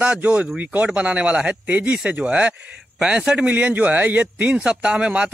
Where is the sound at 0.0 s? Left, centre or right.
Right.